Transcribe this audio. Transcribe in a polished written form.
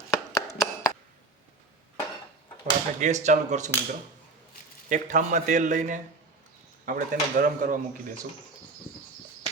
તો આપણે ગેસ ચાલુ કરશું મિત્રો. એક ઠામમાં તેલ લઈને આપણે તેને ગરમ કરવા મૂકી દેશું.